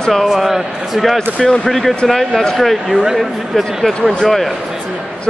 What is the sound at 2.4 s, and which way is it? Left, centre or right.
Speech, centre.